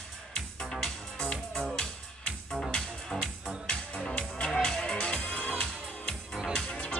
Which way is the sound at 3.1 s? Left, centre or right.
Centre.